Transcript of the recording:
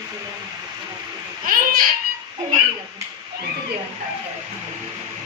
देवान.